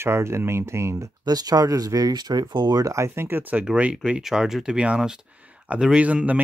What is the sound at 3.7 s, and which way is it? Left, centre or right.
Speech, centre.